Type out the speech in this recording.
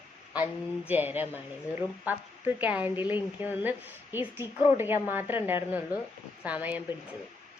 5:30 മണി. വെറും 10 ക്യാൻഡിൽ എനിക്ക് ഒന്ന് ഈ സ്റ്റിക്കർ ഒട്ടിക്കാൻ മാത്രമേ ഉണ്ടായിരുന്നുള്ളൂ സമയം പിടിച്ചത്.